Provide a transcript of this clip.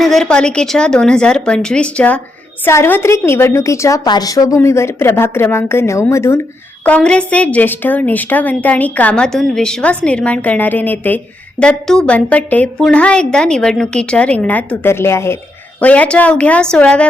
महानगरपालिकेच्या 2025च्या सार्वत्रिक निवडणुकीच्या पार्श्वभूमीवर प्रभाग क्रमांक 9मधून काँग्रेसचे ज्येष्ठ, निष्ठावंत आणि कामातून विश्वास निर्माण करणारे नेते दत्तू बनपट्टे पुन्हा एकदा निवडणुकीच्या रिंगणात उतरले आहेत. वयाच्या अवघ्या 16व्या.